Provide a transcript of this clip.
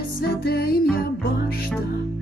Святе ім'я башта.